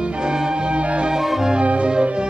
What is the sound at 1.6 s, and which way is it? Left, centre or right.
Music, right.